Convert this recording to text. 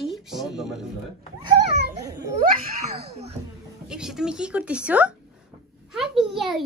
ইপসি, তুমি কি করতেছো?